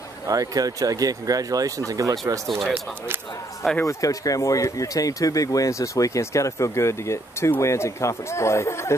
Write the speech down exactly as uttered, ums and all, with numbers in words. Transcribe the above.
All right, Coach, again, congratulations and good luck the rest of the way. Cheers, man. Out here with Coach Grandmore, your, your team, two big wins this weekend. It's got to feel good to get two wins in conference play. This